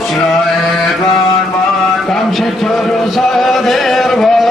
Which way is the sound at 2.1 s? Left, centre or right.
Centre.